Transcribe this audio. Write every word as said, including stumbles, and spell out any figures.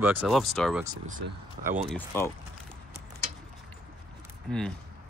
Starbucks. I love Starbucks. Let me see. I won't use. Oh. Hmm.